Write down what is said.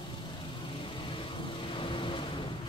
(no speech)